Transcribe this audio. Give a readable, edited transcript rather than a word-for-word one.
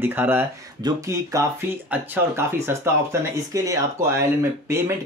दिखा रहा है, जो कि काफ़ी अच्छा और काफ़ी सस्ता ऑप्शन है। इसके लिए आपको आयरलैंड में पेमेंट